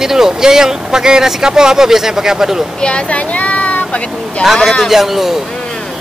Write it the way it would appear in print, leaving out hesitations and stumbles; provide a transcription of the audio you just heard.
Ini dulu. Ya yang pakai nasi kapau apa biasanya pakai apa dulu? Biasanya pakai tunjang. Ah, pakai tunjang dulu.